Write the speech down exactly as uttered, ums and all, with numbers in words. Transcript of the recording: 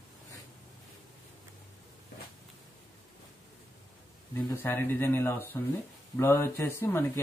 దీంట్లో శారీ డిజైన్ ఇలా వస్తుంది. బ్లౌజ్ వచ్చేసి మనకి.